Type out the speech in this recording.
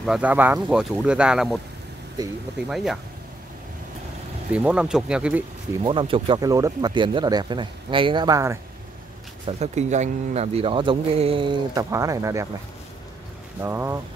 Và giá bán của chủ đưa ra là 1 tỷ, 1 tỷ mấy nhỉ? Tỷ mốt năm chục nha quý vị, tỷ mốt năm chục cho cái lô đất mặt tiền rất là đẹp thế này, ngay cái ngã ba này. Sản xuất kinh doanh làm gì đó giống cái tạp hóa này là đẹp này. Đó.